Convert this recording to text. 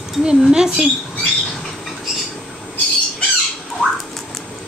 You're messy.